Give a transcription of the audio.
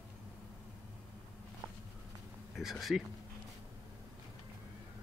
Es así.